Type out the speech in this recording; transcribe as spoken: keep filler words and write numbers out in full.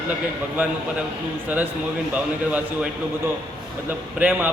મતલબ કે ભગવાન ઉપર એટલું સરસ મૂવી, ભાવનગરવાસીઓ એટલો બધો મતલબ પ્રેમ.